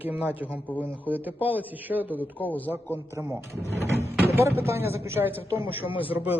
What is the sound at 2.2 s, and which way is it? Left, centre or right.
Speech, centre.